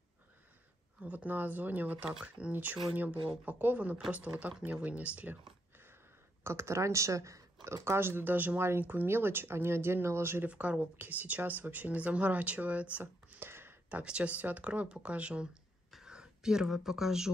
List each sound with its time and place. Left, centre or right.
1.0 s speech: right
2.2 s speech: right
2.5 s speech: right
6.4 s speech: right
7.6 s speech: right
8.5 s speech: right
10.5 s speech: right
13.0 s a sound: right
14.0 s speech: right